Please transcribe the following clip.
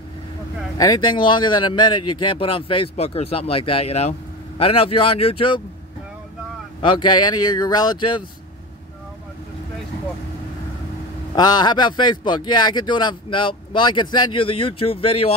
Okay. Anything longer than a minute, you can't put on Facebook or something like that, you know? I don't know if you're on YouTube. No, I'm not. Okay, any of your relatives? No, I'm on just Facebook. How about Facebook? Yeah, I could do it on... No. Well, I could send you the YouTube video.